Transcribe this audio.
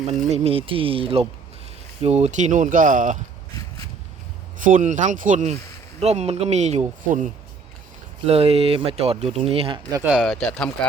มันไม่มีที่หลบ อยู่ที่นู่นก็ ฝุ่นทั้งฝุ่นร่มมันก็มีอยู่ฝุ่น เลยมาจอดอยู่ตรงนี้ฮะ แล้วก็จะทำการ